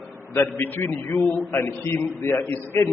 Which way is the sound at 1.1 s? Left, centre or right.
Centre.